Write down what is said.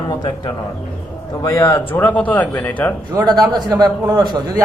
মতো একটা নর। তো ভাইয়া জোড়া কত রাখবেন এটার? জোড়াটা দাম চাচ্ছিলাম ভাই 1500, যদি।